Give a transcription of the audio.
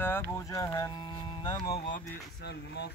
جهنم وبئس المصير.